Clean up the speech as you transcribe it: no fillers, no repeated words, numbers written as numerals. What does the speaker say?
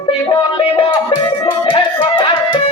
কি বলিব দুঃখের কথা।